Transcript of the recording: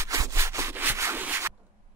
(no speech)